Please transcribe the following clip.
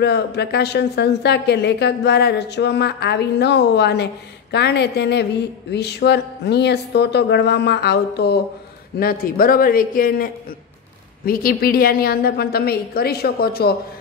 પ્રકાશન સંસ્થા કે લેખક દ્વારા રચવામાં આવી ન હોવાને કારણે તેને વિશ્વસનીય સ્ત્રોતો ગણવામાં આવતો નથી, બરોબર? વિકીપીડિયાની અંદર પણ તમે એ કરી શકો છો.